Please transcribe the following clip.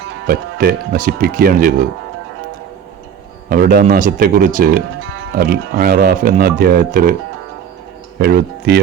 പറ്റെ നശിപ്പിക്കുകയാണ് ചെയ്തത്. അവരുടെ ആ നാശത്തെക്കുറിച്ച് അൽ അറാഫ് എന്ന അധ്യായത്തിൽ 70.